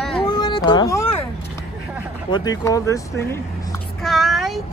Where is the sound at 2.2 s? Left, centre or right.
Centre.